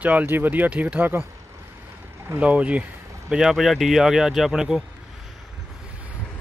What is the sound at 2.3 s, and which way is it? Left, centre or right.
Speech, right.